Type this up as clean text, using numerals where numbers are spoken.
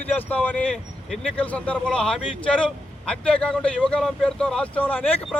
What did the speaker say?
చేస్తామని ఎన్నికల సందర్భంలో హామీ ఇచ్చారు. అంతేకాకుండా యువగళం పేరుతో రాష్ట్రంలో అనేక